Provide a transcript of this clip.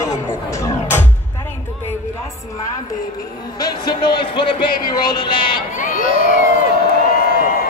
That ain't the baby, that's my baby. Make some noise for the baby, Rolling Loud.